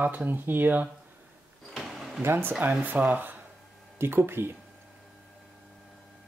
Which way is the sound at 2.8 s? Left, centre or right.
Right.